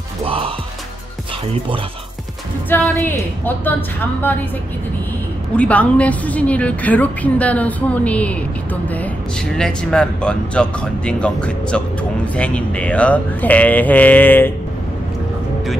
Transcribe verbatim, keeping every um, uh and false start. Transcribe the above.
와, 살벌하다. 듣자하니 어떤 잔바리 새끼들이 우리 막내 수진이를 괴롭힌다는 소문이 있던데. 실례지만 먼저 건든 건 그쪽 동생인데요. 대해. 눈.